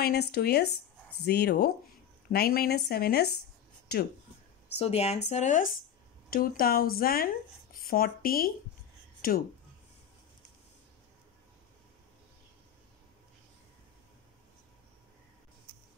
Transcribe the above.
Minus 2 is 0. 9 minus 7 is 2. So the answer is 2042.